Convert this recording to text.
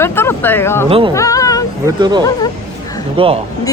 왜 떨었다 얘가. 뭐나노? 왜 떨어? 누가?